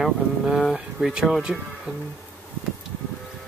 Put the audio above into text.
Out and recharge it and.